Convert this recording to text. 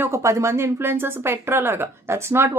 ఒక 10 మంది ఇన్ఫ్లుయెన్సర్స్ పెట్టరు అలాగా. That's not.